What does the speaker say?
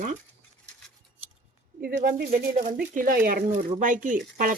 இது வந்து வெளியில் வந்து கிலோ 200 ரூபாய்க்கு பல.